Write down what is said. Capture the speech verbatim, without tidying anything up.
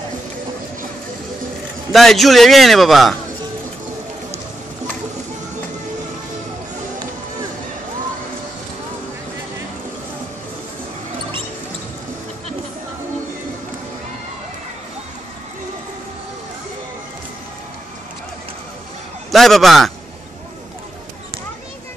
Dai Giulia, vieni papà. Dai papà.